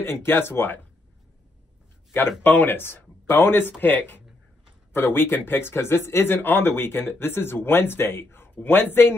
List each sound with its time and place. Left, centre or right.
0.0 s speech: left
2.4 s speech: left